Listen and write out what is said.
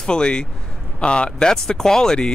That's the quality.